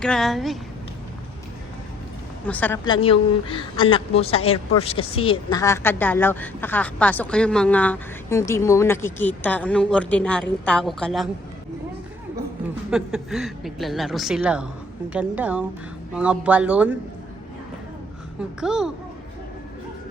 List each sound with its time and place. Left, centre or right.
0.0 s a woman's voice: centre
2.5 s a woman's voice: centre
12.9 s a woman's voice: centre
18.6 s a woman's voice: centre